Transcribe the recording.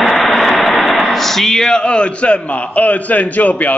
Cl2正嘛，二正就表。